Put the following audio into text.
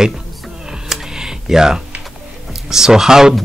Yeah. So how